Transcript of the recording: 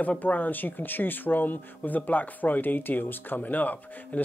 Other brands you can choose from with the Black Friday deals coming up. And